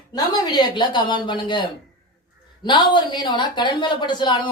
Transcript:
நம்ம வீடியோக்குள்ள கமெண்ட் பண்ணுங்க. நான் ஒரு மீனவனா கடல் மேல பட்ட சில அனுபவம்.